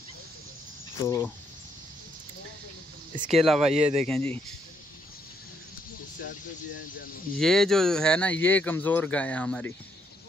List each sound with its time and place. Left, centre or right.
1.0 s speech: centre
3.3 s speech: centre
3.6 s speech: right
3.9 s speech: centre
7.3 s speech: centre